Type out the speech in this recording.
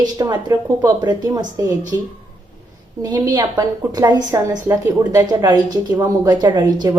Taste मात्र खूप अप्रतिम असते याची. नेहमी आपण कुठलाही सण असला की उडदाच्या डाळीचे किंवा मुगाच्या डाळीचे.